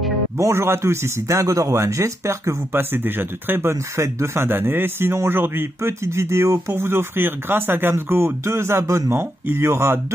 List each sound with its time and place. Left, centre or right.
0.4 s speech: right
1.2 s speech: right
2.7 s speech: right
3.7 s speech: right
9.1 s speech: right